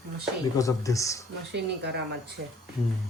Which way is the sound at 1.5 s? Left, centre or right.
Right.